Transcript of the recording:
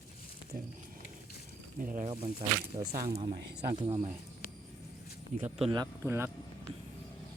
แต่ ไม่เท่าไรครับบอนไซเราสร้างมาใหม่ สร้างขึ้นมาใหม่ นี่ครับต้นรักต้นรัก